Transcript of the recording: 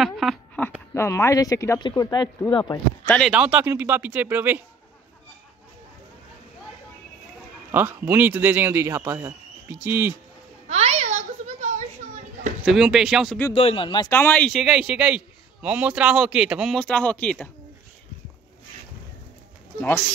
Não, mas esse aqui dá pra você cortar é tudo, rapaz. Tá, dá um toque no Pipa Pizza aí pra eu ver. Ó, bonito o desenho dele, rapaziada. Piqui. Ai, logo subiu o peixão ali. Subiu um peixão, subiu dois, mano. Mas calma aí, chega aí, chega aí. Vamos mostrar a roqueta, vamos mostrar a roqueta. Nossa.